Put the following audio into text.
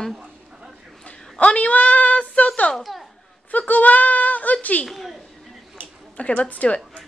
Oni wa soto, fuku wa uchi. Okay, let's do it.